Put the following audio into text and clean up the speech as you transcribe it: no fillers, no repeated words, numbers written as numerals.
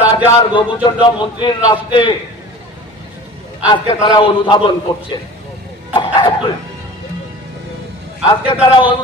রাজার গোকুচন্দ্র মন্ত্রীর রাষ্ট্রে আজকে তারা অনুধাবন করছে। আজকে তারা।